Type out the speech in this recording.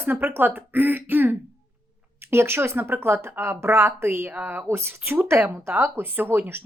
Наприклад, якщо ось, наприклад, брати ось в цю тему, так, ось сьогоднішню.